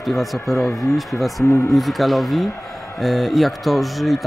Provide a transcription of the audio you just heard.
Śpiewacy operowi, śpiewacy musicalowi i aktorzy, i